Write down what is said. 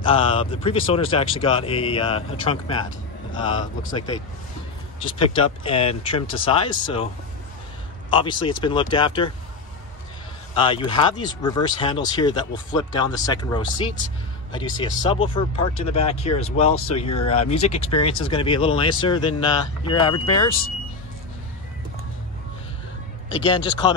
The previous owners actually got a trunk mat. Looks like they just picked up and trimmed to size, so obviously it's been looked after. You have these reverse handles here that will flip down the second row seats. I do see a subwoofer parked in the back here as well, so your music experience is going to be a little nicer than your average bears. Again, just comment.